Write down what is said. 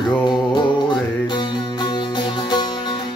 Loreli.